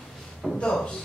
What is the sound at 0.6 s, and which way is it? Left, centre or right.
Speech, centre.